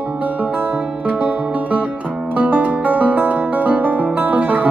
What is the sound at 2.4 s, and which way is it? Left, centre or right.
Music, right.